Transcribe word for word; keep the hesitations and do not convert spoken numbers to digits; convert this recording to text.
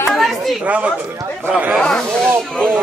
Μπράβο, μπράβο.